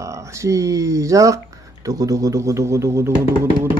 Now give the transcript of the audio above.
시작. 두구두구두구두구두구두구두구두구.